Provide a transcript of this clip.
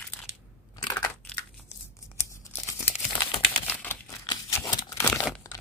(no speech)